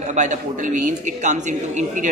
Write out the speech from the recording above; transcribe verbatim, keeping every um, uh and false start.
by the portal veins, it comes into inferior.